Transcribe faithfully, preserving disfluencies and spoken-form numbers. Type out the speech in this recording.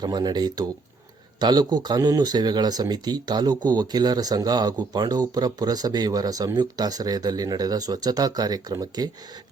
ನಡೆಯಿತು. ತಾಲೂಕು ಕಾನೂನು ಸೇವೆಗಳ ಸಮಿತಿ, ತಾಲೂಕು ವಕೀಲರ ಸಂಘ ಹಾಗೂ ಪಾಂಡವಪುರ ಪುರಸಭೆ ಇವರ ಸಂಯುಕ್ತಾಶ್ರಯದಲ್ಲಿ ನಡೆದ ಸ್ವಚ್ಛತಾ ಕಾರ್ಯಕ್ರಮಕ್ಕೆ.